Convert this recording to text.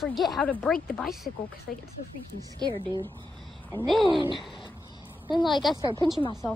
Forget how to brake the bicycle because I get so freaking scared, dude. And then like I start pinching myself.